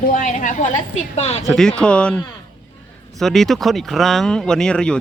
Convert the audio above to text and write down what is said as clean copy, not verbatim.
ด้วยนะคะขวดละ10 บาท สวัสดีทุกคน สวัสดีทุกคนอีกครั้ง วันนี้เราอยู่